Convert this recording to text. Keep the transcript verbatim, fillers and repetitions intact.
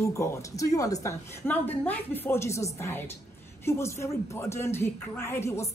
God. Do you understand? Now, the night before Jesus died, he was very burdened. He cried. He was